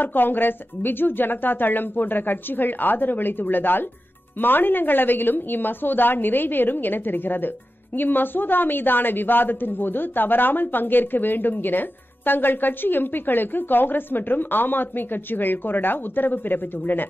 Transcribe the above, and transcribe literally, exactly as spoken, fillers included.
காங்கிரஸ், பிஜு ஜனதா தளம் போன்ற கட்சிகள் ஆதரவளித்துள்ளதால் மாநிலங்களவையிலும் இம்மசோதா நிறைவேறும் என தெரிகிறது. இம்மசோதா மீதான விவாதத்தின் போது தவறாமல் பங்கேற்க வேண்டும் என தங்கள் கட்சி எம்பிக்களுக்கு காங்கிரஸ் மற்றும் ஆம் ஆத்மி கட்சிகள் கொறடா உத்தரவு பிறப்பித்துள்ளன.